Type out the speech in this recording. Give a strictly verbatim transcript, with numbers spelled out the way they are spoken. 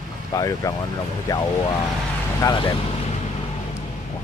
Cây được trồng lên trong một cái chậu khá là đẹp.